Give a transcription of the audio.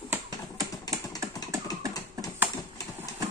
(no speech)